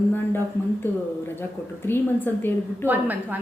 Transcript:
1.5 month ರಜಾ ಕೊಟ್ಟರು. 3 months ಅಂತ ಹೇಳ್ಬಿಟ್ಟು. One month.